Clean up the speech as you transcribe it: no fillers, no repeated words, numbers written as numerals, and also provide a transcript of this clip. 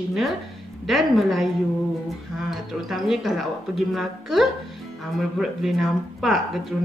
Cina dan Melayu. Terutamanya kalau awak pergi Melaka, murid-murid boleh nampak keturunan.